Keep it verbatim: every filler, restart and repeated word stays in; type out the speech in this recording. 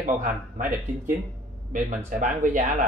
Bảo hành, máy đẹp chín chín, bên mình sẽ bán với giá là.